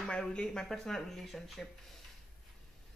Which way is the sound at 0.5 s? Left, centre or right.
Centre.